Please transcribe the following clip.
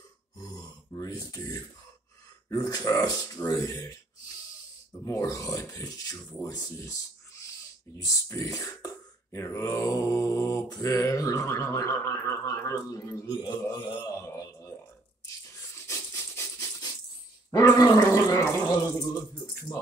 Breathe deep. You're castrated. The more high-pitched your voice is, and you speak in low pitch. Come on.